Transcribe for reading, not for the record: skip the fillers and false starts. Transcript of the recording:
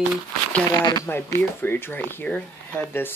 Got out of my beer fridge right here. I had this.